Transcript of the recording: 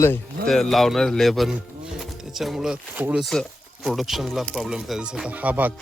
ते लावणार लेबर, त्याच्यामुळं थोडंसं प्रोडक्शनला प्रॉब्लेम. जसं आता हा भाग.